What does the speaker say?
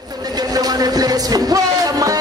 Get the one replace me.